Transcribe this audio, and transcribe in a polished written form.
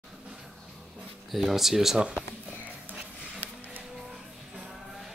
Yeah, you want to see yourself?